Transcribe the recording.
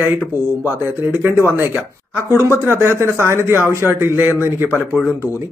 ആയിട്ട് പോകുമ്പോൾ അദ്ദേഹത്തിന് എടുക്കേണ്ടി വന്നേക്കാം. ആ കുടുംബത്തിന് അദ്ദേഹത്തിന്റെ സാന്നിധ്യം ആവശ്യമായിട്ടില്ലേ എന്ന് എനിക്ക് പലപ്പോഴും തോന്നി.